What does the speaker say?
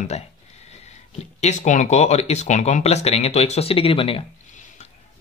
बनता है। इस कोण को और इस कोण को हम प्लस करेंगे तो 180 डिग्री बनेगा।